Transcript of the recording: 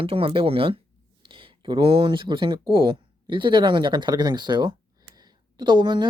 한쪽만 빼보면 요런 식으로 생겼고 1세대랑은 약간 다르게 생겼어요. 뜯어보면은.